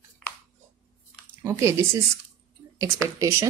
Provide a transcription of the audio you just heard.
Okay, this is expectation.